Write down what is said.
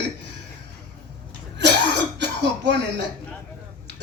போன்னு என்ன?